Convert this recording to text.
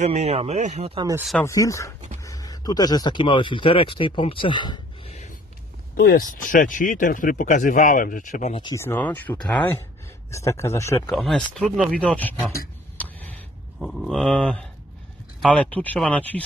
Wymieniamy. No tam jest sam filtr. Tu też jest taki mały filterek w tej pompce. Tu jest trzeci, ten, który pokazywałem, że trzeba nacisnąć. Tutaj jest taka zaślepka. Ona jest trudno widoczna. Ale tu trzeba nacisnąć.